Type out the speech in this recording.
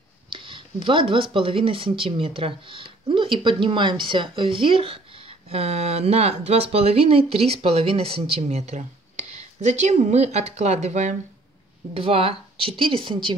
2-2,5 сантиметра. Ну и поднимаемся вверх на 2,5-3,5 сантиметра. Затем мы откладываем 2-4 см.